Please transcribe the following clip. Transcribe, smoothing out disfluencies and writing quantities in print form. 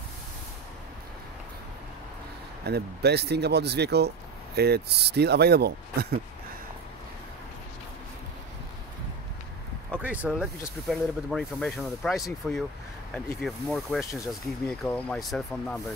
And the best thing about this vehicle, it's still available. Okay, so let me just prepare a little bit more information on the pricing for you. And if you have more questions, just give me a call. My cell phone number